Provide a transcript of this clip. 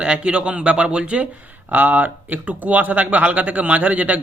একই রকম ব্যাপার বলছে। আর একটু কুয়াশা থাকবে হালকা থেকে মাঝারি, যেটা।